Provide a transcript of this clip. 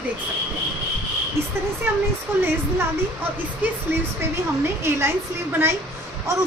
देख सकते हैं। इस तरह से हमने इसको लेस दिला दी और इसकी स्लीव्स पे भी हमने ए लाइन स्लीव बनाई और।